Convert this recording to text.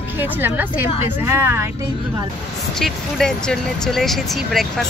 খেয়েছিলাম না সেম প্লেসে? হ্যাঁ, এটাই তো ভালো। স্ট্রিট ফুডের জন্য চলে এসেছি ব্রেকফাস্ট।